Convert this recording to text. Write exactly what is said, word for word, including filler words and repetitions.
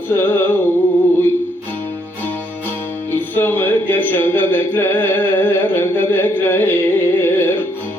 Oy. İnsan Ökeş evde bekler, evde bekler.